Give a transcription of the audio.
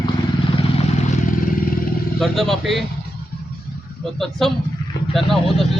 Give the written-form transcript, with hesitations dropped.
कर्जमाफी व तत्सम त्यांना होत असलेल्या.